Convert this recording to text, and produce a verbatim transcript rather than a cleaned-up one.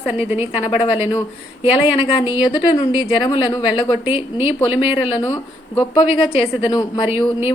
సన్నిధిని కనబడవలెను. ఏలయనగా నీ ఎదుట నుండి జనములను వెళ్ళగొట్టి నీ పొలిమేరలను గొప్పవిగా చేసెదను. మరియు నీ.